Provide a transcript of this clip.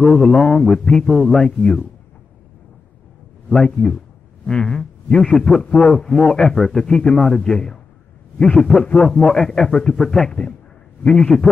Goes along with people like you. Like you. Mm-hmm. You should put forth more effort to keep him out of jail. You should put forth more effort to protect him. And you should put